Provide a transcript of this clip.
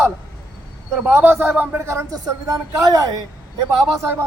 तर बाबासाहेब आंबेडकरांचं संविधान काय आहे हे बाबासाहेब.